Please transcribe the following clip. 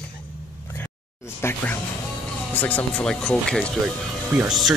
Okay. This background. It's like something for like cold case. Be like, we are searching.